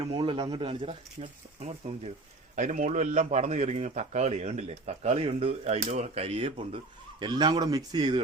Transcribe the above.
മുകളിലെല്ലാം അങ്ങോട്ട് കാണിച്ചടാ, അങ്ങോട്ട് സൂം ചെയ്തു. അതിന്റെ മുകളിലും എല്ലാം പടന്ന് കയറി ഇങ്ങനെ തക്കാളി കണ്ടില്ലേ, തക്കാളിയുണ്ട്, അതിന്റെ കൂടെ കരിയേപ്പുണ്ട്, എല്ലാം കൂടെ മിക്സ് ചെയ്ത്.